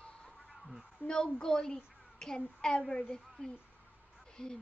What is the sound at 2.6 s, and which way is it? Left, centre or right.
Speech, centre.